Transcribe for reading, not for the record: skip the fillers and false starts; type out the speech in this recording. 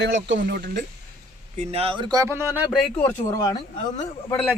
കാര്യങ്ങളൊക്കെ മുന്നോട്ടുണ്ട്. പിന്നെ ഒരു കുഴപ്പമെന്ന് പറഞ്ഞാൽ ബ്രേക്ക് കുറച്ച് കുറവാണ്. അതൊന്ന് ഇവിടെ.